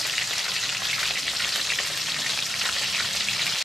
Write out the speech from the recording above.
(no speech)